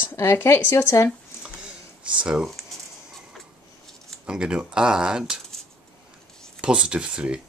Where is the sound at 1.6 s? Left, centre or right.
Centre.